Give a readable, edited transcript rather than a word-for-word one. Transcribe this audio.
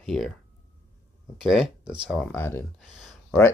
here. Okay, that's how I'm adding.